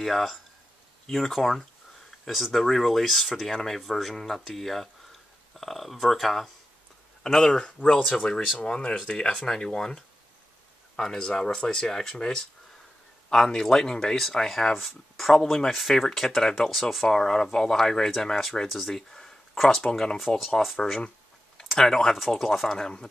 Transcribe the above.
The Unicorn. This is the re-release for the anime version, not the Ver.Ka. Another relatively recent one, there's the F91 on his Rafflesia action base. On the Lightning base, I have probably my favorite kit that I've built so far out of all the high grades and master grades is the Crossbone Gundam full cloth version. And I don't have the full cloth on him.